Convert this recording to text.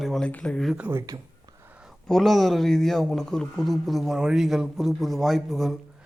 வாழ்க்கையில் இழுக்க வைக்கும். பொருளாதார ரீதியாக உங்களுக்கு ஒரு புது புது வழிகள், புது புது வாய்ப்புகள்.